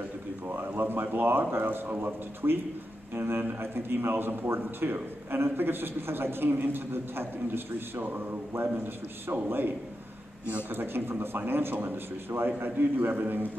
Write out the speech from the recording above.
To people. I love my blog. I also love to tweet. And then I think email is important too. And I think it's just because I came into the tech industry or web industry so late, because I came from the financial industry. So I do everything.